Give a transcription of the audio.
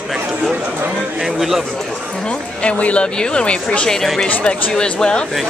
Respectable, and we love him for it. And we love you, and we appreciate and respect you as well. Thank